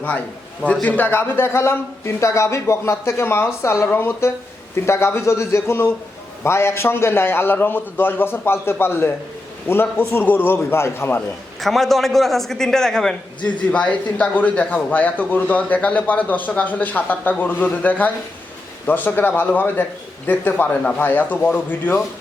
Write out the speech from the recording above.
ভাই যে তিনটা গাভি দেখালাম, তিনটা গাভি বকনার থেকে মা হচ্ছে আল্লাহর রহমতে। তিনটা গাভি যদি যে কোনো ভাই একসঙ্গে নেয়, আল্লাহর রহমতে 10 বছর পালতে পারলে উনার প্রচুর গরু হবে ভাই খামারে। খামারে তো অনেক গরু আছে, আজকে তিনটা দেখাবেন। জি জি ভাই, এই তিনটা গরুই দেখাবো ভাই। এত গরু দেখালে পারে দর্শক আসলে 7-8টা গরু যদি দেখায় দর্শকেরা ভালোভাবে দেখতে পারে না ভাই, এত বড় ভিডিও।